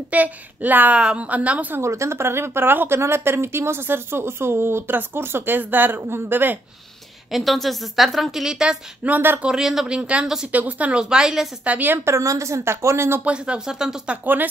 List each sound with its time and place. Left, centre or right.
0.1 s speech: right
1.8 s speech: right
3.0 s speech: right
7.2 s a woman's voice: centre
9.0 s speech: right
9.4 s speech: centre
9.8 s speech: centre
10.2 s speech: centre
10.5 s speech: right
11.6 s speech: right
12.0 s speech: right
13.2 s speech: centre
14.2 s speech: right